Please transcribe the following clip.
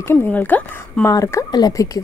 നിങ്ങൾക്ക് മാർക്ക് ലഭിക്കുക.